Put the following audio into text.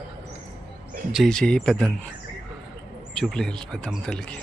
జై జై పెద్ద జూబ్లీ హిల్స్ పెద్దమ్మ తల్లికి.